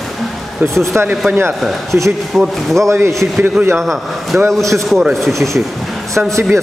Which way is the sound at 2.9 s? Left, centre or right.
Right.